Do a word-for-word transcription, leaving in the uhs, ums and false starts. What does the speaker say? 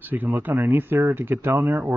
So you can look underneath there to get down there, or